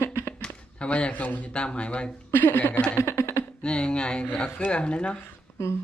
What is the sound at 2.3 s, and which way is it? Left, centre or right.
Speech, left.